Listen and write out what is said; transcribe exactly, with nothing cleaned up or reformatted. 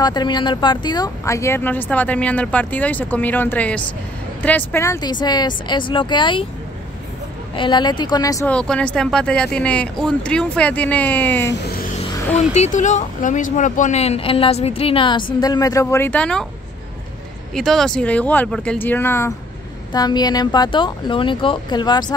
Terminando el partido, ayer no se estaba terminando el partido y se comieron tres, tres penaltis, es, es lo que hay. El Atleti con eso, con este empate ya tiene un triunfo, ya tiene un título. Lo mismo lo ponen en las vitrinas del Metropolitano y todo sigue igual porque el Girona también empató, lo único que el Barça